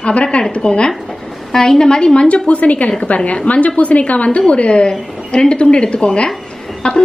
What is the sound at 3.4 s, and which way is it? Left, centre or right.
A woman's voice, left.